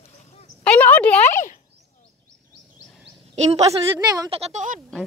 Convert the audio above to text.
Ay mao di ay. Impas na jud ni, mamta katuod.